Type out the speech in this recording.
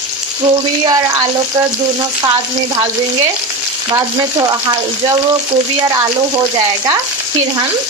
गोभी और आलू का दोनों साथ में भाजेंगे। बाद में तो जब वो गोभी और आलू हो जाएगा फिर हम।